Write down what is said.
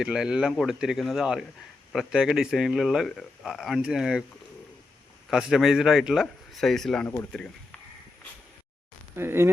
എല്ലാം കൊടുത്തിരിക്കുന്നത് പ്രത്യേക ഡിസൈനിലുള്ള കസ്റ്റമൈസ്ഡ് ആയിട്ടുള്ള സൈസിലാണ് കൊടുത്തിരിക്കുന്നത്. ഇനി.